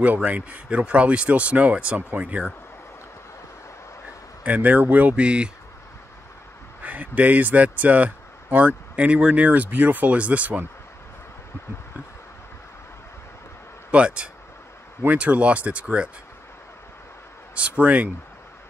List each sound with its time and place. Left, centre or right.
0.0 s a man's voice: right
4.4 s a man's voice: right
6.8 s a man's voice: right
13.9 s a man's voice: centre
17.6 s a man's voice: right